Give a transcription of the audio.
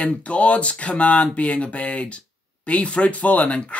In God's command being obeyed, be fruitful and increase.